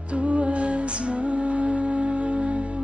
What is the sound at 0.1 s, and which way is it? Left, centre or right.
Music, right.